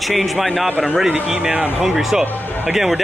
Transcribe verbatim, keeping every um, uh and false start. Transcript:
Change, might not, but I'm ready to eat, man. I'm hungry. So again, we're